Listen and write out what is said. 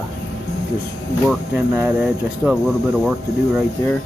Just worked in that edge. I still have a little bit of work to do right there.